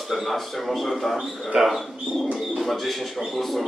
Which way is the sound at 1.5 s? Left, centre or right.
Centre.